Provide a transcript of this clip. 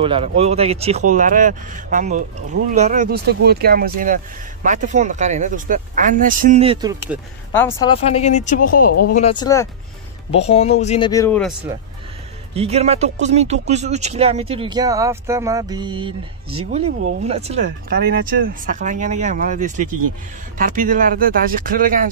Joylari, oyoqdagi чехол lari, mana bu rullari, do'stlar, ko'rayotgan bo'lsanglar, magnitofonni qaranglar, do'stlar, ana shunday turibdi. Mana bu salafaniga necha baho, obunachilar? Bahoni o'zinglar beraverasizlar. 29 903 kilometr yurgan avtomobil. Jiguli bu, obunachilar. Qaranglarchi, saqlanganiga молодец, lekin torpedalarida даже qirilgan.